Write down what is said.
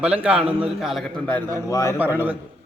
അമ്പലം കാണുന്ന ഒരു കാലഘട്ടം ഉണ്ടായിരുന്നു 3000 കൊല്ലം മുമ്പ്.